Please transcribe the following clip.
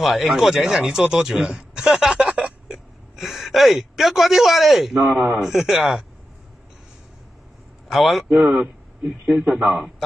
话，哎，你跟我讲一下，你做多久了？哎，不要挂电话嘞！那啊，好玩。这先生啊。